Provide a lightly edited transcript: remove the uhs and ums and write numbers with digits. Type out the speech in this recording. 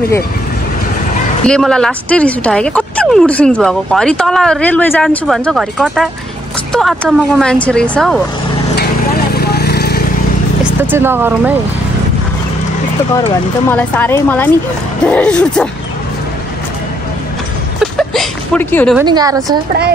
ले मलाई लास्टै रिस उठायो क्या, कति मुड स्विङ्स भएको, घरि तल रेलवे जान्छु भन्छ, घरि कता, कस्तो अचम्मको मान्छे रहेछ हौ। यस्तो चाहिँ नगरौँ है, यस्तो गऱ्यो भने चाहिँ मलाई साह्रै, मलाई नि धेरै रिस उठ्छ। पुड्की हुनु पनि गाह्रो छ।